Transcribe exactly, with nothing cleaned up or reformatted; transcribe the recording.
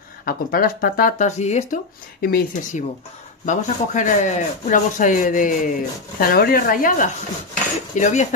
A comprar las patatas y esto, y me dice Simo: "Vamos a coger eh, una bolsa de, de zanahoria rallada". Y no había.